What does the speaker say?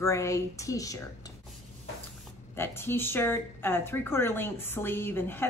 Gray t-shirt. That t-shirt, 3/4 length sleeve and heavy.